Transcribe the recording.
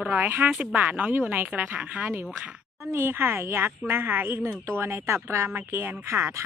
150 บาทน้องอยู่ในกระถาง 5 นิ้วค่ะต้นนี้ค่ะยักษ์นะคะ อีกหนึ่งตัวในตับรามเกียรติ์ค่ะ